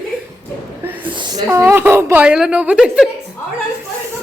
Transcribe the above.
ಬಾಯೆಲ್ಲ ನೋವು.